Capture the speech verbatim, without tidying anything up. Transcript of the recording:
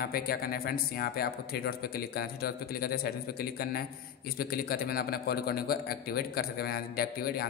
यहाँ पे क्या करना है फ्रेंड्स, यहाँ पे आपको थ्री डॉट्स पे क्लिक करना है। थ्री डॉट्स पे क्लिक करते हैं, सेटिंग्स पे क्लिक करना है। इस पे क्लिक करते हैं अपना कॉल रिकॉर्डिंग को एक्टिवेट कर सकते हैं। डीएक्टिवेट यहाँ।